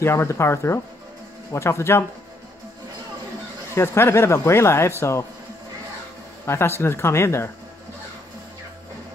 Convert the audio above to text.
The armor to power through. Watch out for the jump. She has quite a bit of a gray life, so I thought she was going to come in there.